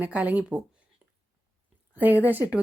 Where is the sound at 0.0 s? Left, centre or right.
Right.